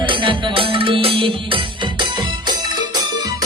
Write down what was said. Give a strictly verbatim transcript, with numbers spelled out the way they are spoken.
નાખવાની.